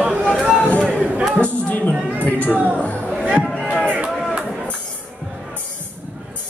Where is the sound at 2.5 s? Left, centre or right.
Right.